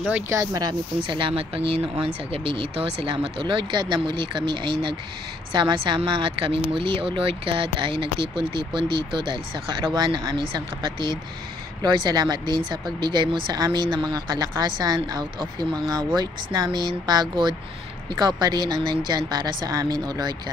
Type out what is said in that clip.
Lord God, marami pong salamat, Panginoon, sa gabing ito. Salamat, O Lord God, na muli kami ay nagsama-sama at kami muli, O Lord God, ay nagtipon-tipon dito dahil sa kaarawan ng aming sangkapatid. Lord, salamat din sa pagbigay mo sa amin ng mga kalakasan out of yung mga works namin, pagod. Ikaw pa rin ang nandyan para sa amin, O Lord God.